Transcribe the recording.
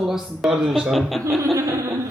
Olasın. Vardı insan.